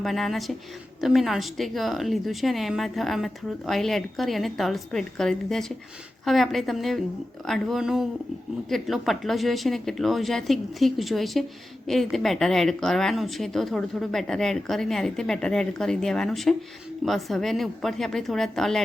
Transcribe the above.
બનાવવાના છે. તો મેં નોનસ્ટિક લીધું છે અને એમાં થોડું ઓઇલ એડ કરી અને તલ સ્પ્રેડ કરી દીધા છે. હવે આપણે તમને હાંડવોનું કેટલો પતલો જોઈએ છે ને કેટલો જ્યાં થીક થીક જોઈએ છે એ રીતે બેટર એડ કરવાનું છે. તો થોડું થોડું બેટર એડ કરીને આ રીતે બેટર એડ કરી દેવાનું છે. બસ, હવે એને ઉપરથી આપણે થોડા તલ.